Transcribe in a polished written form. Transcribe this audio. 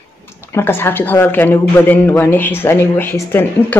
Marka asxaabteed, hadalka anigu badan waa nii xiis, anigu xiisteen inka.